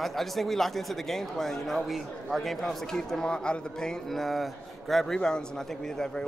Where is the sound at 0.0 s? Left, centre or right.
Centre.